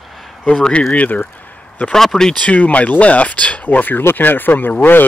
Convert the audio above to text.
Over here either. The property to my left, or if you're looking at it from the road,